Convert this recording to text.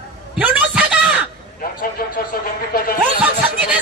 변호사가 양천경찰서 경비과장 보석 승인을.